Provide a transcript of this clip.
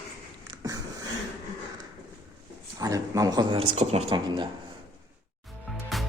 Ale mam ochotę zaraz kopnąć tą windę.